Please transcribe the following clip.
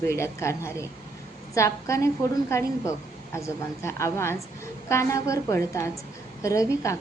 बेड्यात काढणारे. चाबकाने फोडून काढीन बघ. आजोबांचा आवाज कानावर पडताच रवी.